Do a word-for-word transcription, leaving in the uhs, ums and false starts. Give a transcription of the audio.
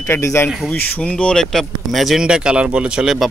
একটা ডিজাইন, খুবই সুন্দর একটা ম্যাজেন্ডা কালার বলে চলে বা।